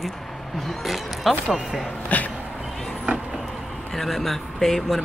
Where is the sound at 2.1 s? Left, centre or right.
Left.